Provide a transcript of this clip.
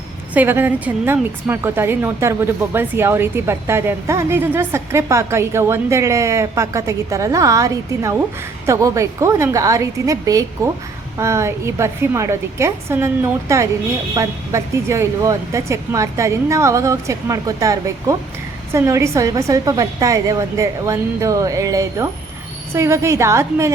So ಇವಾಗ ನಾನು ಚೆನ್ನಾಗಿ ಮಿಕ್ಸ್ ಮಾಡ್ಕೋತಾ ಇದ್ದೀನಿ. ನೋಡ್ತಾ ಇರ್ಬೋದು ಬಬಲ್ಸ್ ಯಾವ ರೀತಿ ಬರ್ತಾ ಇದೆ ಅಂತ. ಅಂದರೆ ಇದೊಂಥರ ಸಕ್ಕರೆ ಪಾಕ, ಈಗ ಒಂದೆಳೆ ಪಾಕ ತೆಗಿತಾರಲ್ಲ, ಆ ರೀತಿ ನಾವು ತಗೋಬೇಕು. ನಮ್ಗೆ ಆ ರೀತಿಯೇ ಬೇಕು ಈ ಬರ್ಫಿ ಮಾಡೋದಕ್ಕೆ. ಸೊ ನಾನು ನೋಡ್ತಾ ಇದ್ದೀನಿ ಬರ್ತಿದೆಯೋ ಇಲ್ವೋ ಅಂತ ಚೆಕ್ ಮಾಡ್ತಾ ಇದ್ದೀನಿ. ನಾವು ಅವಾಗವಾಗ ಚೆಕ್ ಮಾಡ್ಕೋತಾ ಇರಬೇಕು. ಸೊ ನೋಡಿ, ಸ್ವಲ್ಪ ಸ್ವಲ್ಪ ಬರ್ತಾ ಇದೆ ಒಂದೇ ಒಂದು ಎಳೆದು. ಸೊ ಇವಾಗ ಇದಾದಮೇಲೆ.